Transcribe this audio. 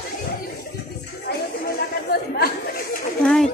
Ay.